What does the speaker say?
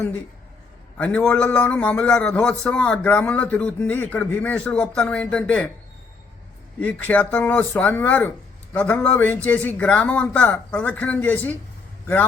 ఉంది. అన్ని ఊళ్ళల్లోనూ మామూలుగా రథోత్సవం ఆ గ్రామంలో తిరుగుతుంది. ఇక్కడ భీమేశ్వరుడు గొప్పతనం ఏంటంటే ఈ క్షేత్రంలో స్వామివారు రథంలో వేయించేసి గ్రామం అంతా ప్రదక్షిణం చేసి గ్రామం.